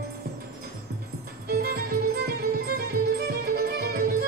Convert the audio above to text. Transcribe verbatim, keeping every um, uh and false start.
(no speech)